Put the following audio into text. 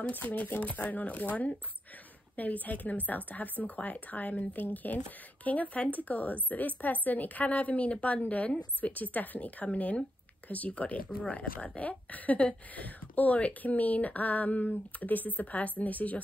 Too many things going on at once. Maybe taking themselves to have some quiet time and thinking. King of Pentacles. So this person, it can either mean abundance, which is definitely coming in because you've got it right above it. Or it can mean this is the person, this is your